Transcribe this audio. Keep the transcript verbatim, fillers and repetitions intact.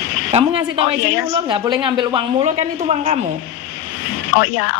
Kamu ngasih tahu agentmu Oh, iya, ya. Lo nggak boleh ngambil uangmu lo, kan itu uang kamu. Oh iya.